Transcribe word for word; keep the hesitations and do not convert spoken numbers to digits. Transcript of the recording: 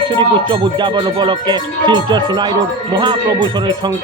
বাৎসরিক উৎসব উদযাপন উপলক্ষে শিলচর সোনাই রোড মহাপ্রভু।